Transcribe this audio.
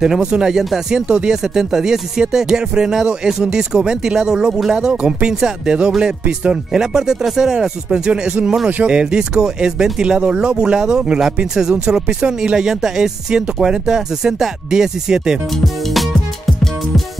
Tenemos una llanta 110 70 17 y el frenado es un disco ventilado lobulado con pinza de doble pistón. En la parte trasera la suspensión es un monoshock, el disco es ventilado lobulado, la pinza es de un solo pistón y la llanta es 140 60 17.